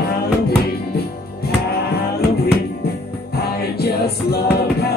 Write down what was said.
Halloween, Halloween, I just love.